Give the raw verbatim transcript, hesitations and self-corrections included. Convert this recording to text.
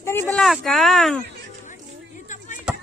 Dari belakang.